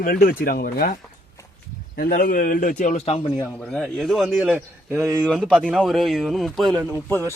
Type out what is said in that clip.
Weld வச்சுக்கிறாங்க பாருங்க. எந்த அளவுக்கு வெல்டு வச்சு எவ்வளோ ஸ்ட்ராங் பண்ணிக்கிறாங்க பாருங்க. எது வந்து இதில் இது வந்து பார்த்தீங்கன்னா ஒரு இது வந்து 30லேருந்து 30 வருஷம்.